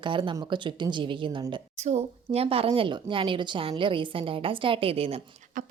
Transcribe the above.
നമുക്ക് ചുറ്റും ജീവിക്കുന്നുണ്ട്. സോ ഞാൻ പറഞ്ഞല്ലോ, ഞാൻ ഈ ഒരു ചാനൽ റീസെന്റായിട്ടാണ് സ്റ്റാർട്ട് ചെയ്തതെന്ന്.